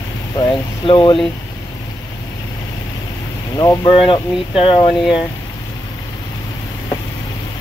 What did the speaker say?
Frying slowly. No burn up meat around here.